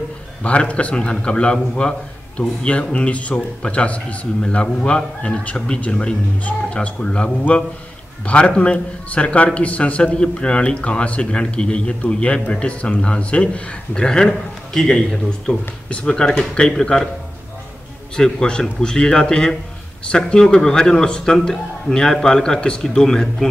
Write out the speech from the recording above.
भारत का संविधान कब लागू हुआ? तो यह 1950 ईस्वी में लागू हुआ, यानी 26 जनवरी 1950 को लागू हुआ। भारत में सरकार की संसदीय प्रणाली कहाँ से ग्रहण की गई है? तो यह ब्रिटिश संविधान से ग्रहण की गई है। दोस्तों, इस प्रकार के कई प्रकार से क्वेश्चन पूछ लिए जाते हैं। शक्तियों के विभाजन और स्वतंत्र न्यायपालिका किसकी दो महत्वपूर्ण